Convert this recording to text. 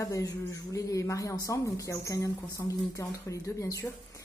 Je voulais les marier ensemble, donc il n'y a aucun lien de consanguinité entre les deux, bien sûr.